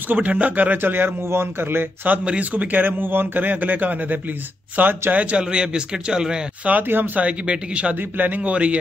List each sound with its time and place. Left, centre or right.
0.1 s speech: right
0.7 s speech: right
2.5 s a man's voice: right
5.1 s speech: right
6.8 s speech: right
7.2 s speech: right
7.9 s a man's voice: right
8.4 s speech: right